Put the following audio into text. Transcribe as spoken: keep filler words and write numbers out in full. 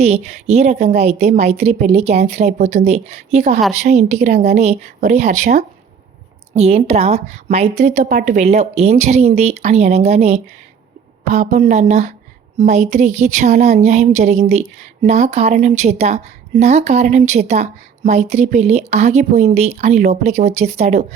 ఈ రకంగా అయితే మైత్రి పెళ్ళి క్యాన్సిల్ అయిపోతుంది. ఇక హర్ష ఇంటికి రాగానే, ఒరే హర్ష, ఏంట్రా మైత్రితో పాటు వెళ్ళావు, ఏం జరిగింది అని అనగానే, పాపం నాన్న, మైత్రికి చాలా అన్యాయం జరిగింది. నా కారణం చేత నా కారణం చేత మైత్రి పెళ్ళి ఆగిపోయింది అని లోపలికి వచ్చేస్తాడు.